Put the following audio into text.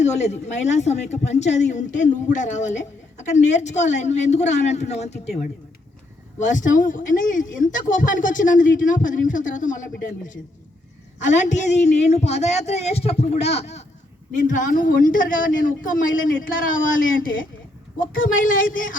తోలేదు. మహిళా సమైక్య పంచాయతీ ఉంటే నువ్వు కూడా రావాలి, అక్కడ నేర్చుకోవాలి, నువ్వు ఎందుకు రానంటున్నావు అని తిట్టేవాడు. వాస్తవం అయినా ఎంత కోపానికి వచ్చి నన్ను తిట్టినా 10 నిమిషాల తర్వాత మళ్ళీ బిడ్డను పిలిచేది. అలాంటిది నేను పాదయాత్ర చేసేటప్పుడు కూడా నేను రాను, ఒంటరిగా నేను ఒక్క మహిళని ఎట్లా రావాలి అంటే, ఒక్క మహిళ అయితే.